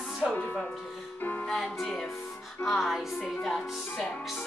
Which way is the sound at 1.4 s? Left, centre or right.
Centre.